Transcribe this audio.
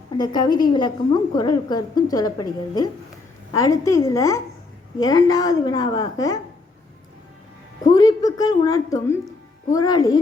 அந்த கவிதை விளக்கமும் குறள் கருத்தும் சொல்லப்படுகிறது. அடுத்து இதில் இரண்டாவது வினாவாக குறிப்புகள் உணர்த்தும் குறளின்.